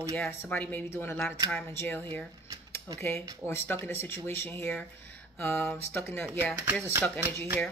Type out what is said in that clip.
Yeah, somebody may be doing a lot of time in jail here, okay? Or stuck in a situation here. Stuck in the, yeah, there's a stuck energy here.